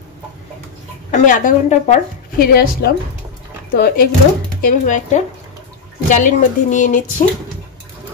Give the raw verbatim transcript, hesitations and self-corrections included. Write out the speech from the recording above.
আমি আধা ঘন্টা পর ফিরে আসলাম। তো এগুলো এভাবে একটা জালির মধ্যে নিয়ে নিচ্ছি।